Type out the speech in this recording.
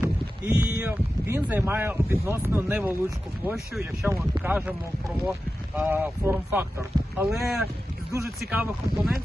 І він займає відносно невеличку площу, якщо ми кажемо про форм-фактор. Але з дуже цікавих компонентів.